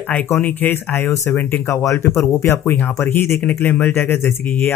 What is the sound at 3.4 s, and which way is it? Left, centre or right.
Speech, left.